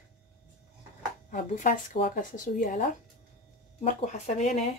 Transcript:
Bufaaska waa kaasaas u yaalaa. Marka waxaa sameynaya.